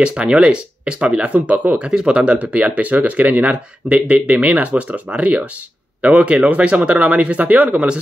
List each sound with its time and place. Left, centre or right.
0.0 s speech: right